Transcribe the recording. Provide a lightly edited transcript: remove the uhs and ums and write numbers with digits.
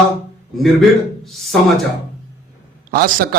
निर्भीड समाचार. आज सकाळी.